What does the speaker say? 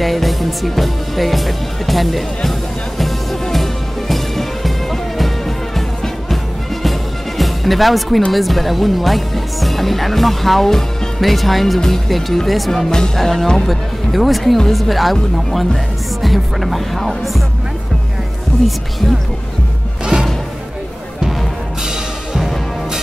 Day they can see what they attended. And if I was Queen Elizabeth, I wouldn't like this. I mean, I don't know how many times a week they do this, or a month, I don't know, but if it was Queen Elizabeth, I would not want this in front of my house. All these people.